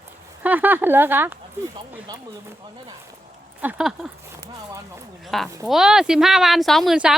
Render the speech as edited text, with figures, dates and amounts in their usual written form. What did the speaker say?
เหรอคะ 20,000 30,000มันตอนนั้นน่ะ5 วัน 20,000 ค่ะโอ้15 วัน 20,000